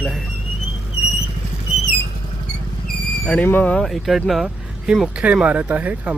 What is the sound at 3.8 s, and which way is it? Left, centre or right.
Speech, centre.